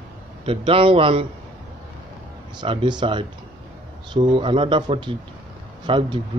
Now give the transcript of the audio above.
The down one is at this side, so another 45 degree.